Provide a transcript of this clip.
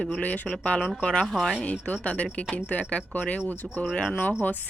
সেগুলোই আসলে পালন করা হয়। এই তো তাদেরকে কিন্তু এক এক করে উজু করানো হচ্ছে।